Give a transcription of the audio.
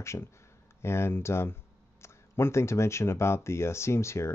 And one thing to mention about the seams here.